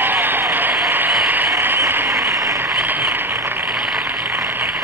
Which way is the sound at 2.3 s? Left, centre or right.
Right.